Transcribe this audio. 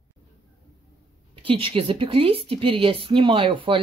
Птички запеклись. Теперь я снимаю фольгу.